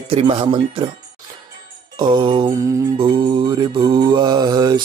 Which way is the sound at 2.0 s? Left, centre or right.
Centre.